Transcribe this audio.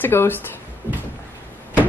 It's a ghost.